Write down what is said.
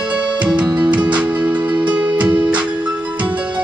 (no speech)